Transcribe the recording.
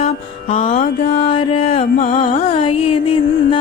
ആകാരമായി നിന്ന.